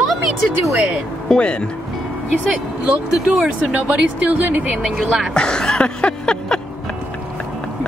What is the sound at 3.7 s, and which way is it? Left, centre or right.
Speech, right.